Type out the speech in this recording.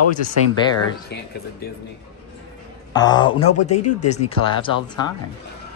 Always the same bear. I can't because of Disney. Oh, no, but they do Disney collabs all the time.